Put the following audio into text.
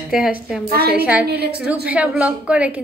হাসতে হাসতে আমরা শেষ। আর রূপসা ব্লগ করে।